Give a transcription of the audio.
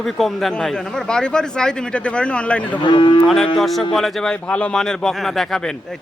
খুবই কম দেন ভাই। আমার বাড়ি বাড়ি চাহিদা মেটাতে পারিনি, অনলাইনে দেবো। অনেক দর্শক বলে যে ভাই ভালো মানের বকনা দেখাবেন।